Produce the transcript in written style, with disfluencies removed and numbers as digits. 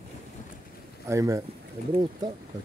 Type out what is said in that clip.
Ahimè, è brutta.